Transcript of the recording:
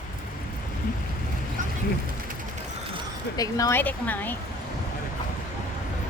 เด็กน้อยเด็กน้อย